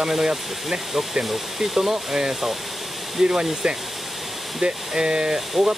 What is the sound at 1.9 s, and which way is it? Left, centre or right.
Speech, centre.